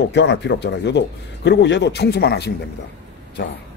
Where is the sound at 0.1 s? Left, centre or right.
Left.